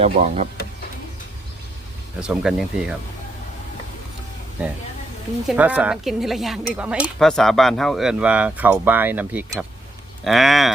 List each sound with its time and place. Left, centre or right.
0.0 s speech: right
2.2 s speech: centre
5.5 s speech: centre